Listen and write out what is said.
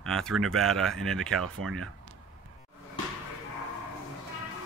through Nevada and into California.